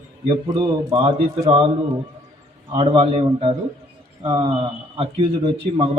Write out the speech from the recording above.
ఎప్పుడు బాధితురాలు ఆడవాళ్ళే ఉంటారు, అక్యూజ్డ్ వచ్చి మగ.